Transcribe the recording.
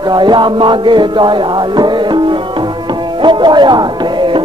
দয়া মাগে দয়ালে, দয়ালে।